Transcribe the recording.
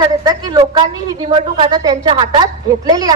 येतं की लोकांनी ही निवडणूक आता त्यांच्या हातात घेतलेली.